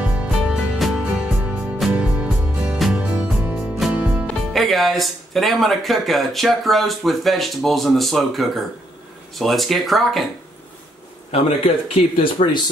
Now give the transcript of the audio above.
Hey guys, today I'm going to cook a chuck roast with vegetables in the slow cooker. So let's get crockin'. I'm going to keep this pretty